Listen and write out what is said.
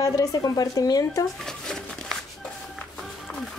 Padre este compartimiento.